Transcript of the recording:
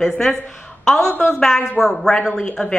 Business. All of those bags were readily available.